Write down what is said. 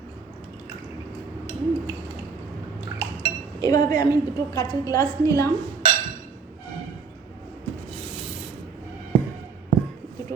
এভাবে আমি দুটো কাচের গ্লাস নিলাম। দুটো।